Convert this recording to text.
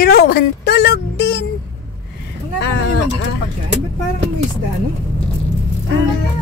Rowan, tulog din. Wala pa naman dito pagkain. Ba't parang may isda, no?